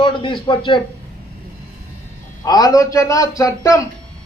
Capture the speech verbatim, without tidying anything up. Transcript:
తీసుకొచ్చే ఆలోచన చట్టం.